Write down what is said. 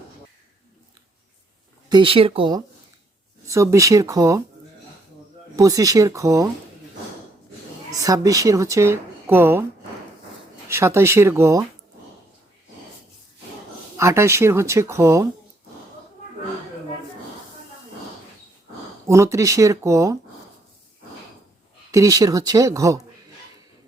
23-এর ক, 24-এর খ, 25-এর খ, 26-এর হচ্ছে ক, 27-এর গ, 28-এর হচ্ছে খ, 29-এর ক, 30-এর হচ্ছে ঘ।